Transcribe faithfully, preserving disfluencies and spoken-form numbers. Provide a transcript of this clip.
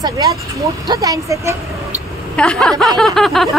सगळ्यात मोठं thanks आहे ते माझ्या बाईला.